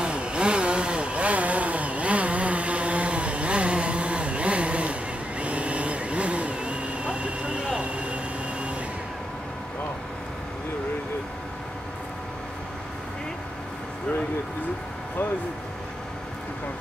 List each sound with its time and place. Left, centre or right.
0.0 s vehicle: centre